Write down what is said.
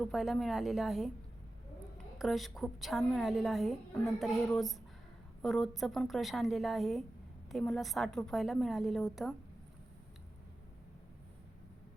रुपयाला मिळालेलं आहे. क्रश खूप छान मिळालेला आहे. नंतर हे रोजचं पण क्रश आणलेलं आहे, ते मला 60 रुपयाला मिळालेलं होतं.